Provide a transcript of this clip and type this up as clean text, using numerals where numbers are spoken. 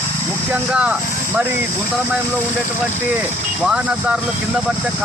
ముఖ్యంగా మరి గుంతలమయంలో ఉండేటువంటి వాహనదారులు కింద పడితే.